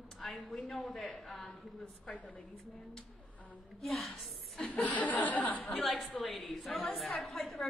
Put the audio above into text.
We know that he was quite the ladies' man. Yes. He likes the ladies. Willis had quite the